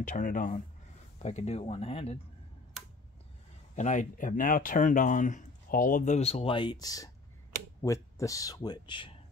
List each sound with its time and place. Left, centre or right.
0.0 s speech: left
3.7 s speech: left